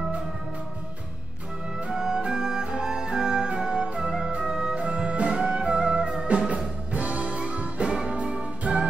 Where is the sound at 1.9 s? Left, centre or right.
Centre.